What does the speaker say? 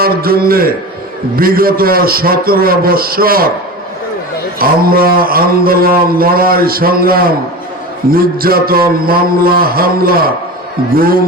জন্য বিগত 17 বৎসর আমরা আন্দোলন, লড়াই, সংগ্রাম, নির্যাতন, মামলা, হামলা, গুম।